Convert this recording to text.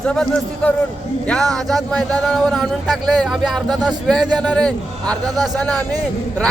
जबरदस्ती करून या आझाद मैदानावर आणून टाकले. आम्ही अर्धा तास वेळ देणार आहे. अर्धा तासानं आम्ही.